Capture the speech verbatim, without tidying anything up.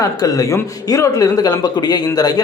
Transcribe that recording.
நாட்கள்லையும் ஈரோட்டில் இருந்து கிளம்பக்கூடிய இந்த ரயில்.